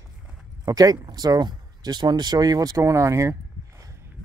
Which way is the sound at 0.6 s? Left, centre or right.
Right.